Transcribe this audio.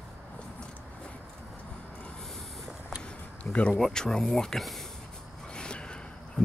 I've got to watch where I'm walking. And